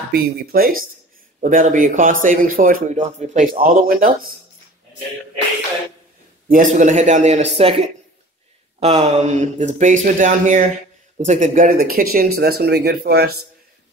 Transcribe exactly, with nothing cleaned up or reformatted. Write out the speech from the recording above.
Be replaced. Well, that'll be a cost savings for us, where we don't have to replace all the windows. And then the basement. Yes, we're gonna head down there in a second. Um, there's a basement down here. Looks like they've gutted the kitchen, so that's gonna be good for us.